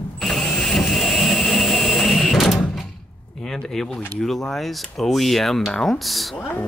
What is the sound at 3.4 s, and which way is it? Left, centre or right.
Speech, centre.